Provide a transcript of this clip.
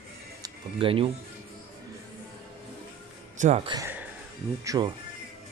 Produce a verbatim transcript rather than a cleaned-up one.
Подгоню. Так, ну чё.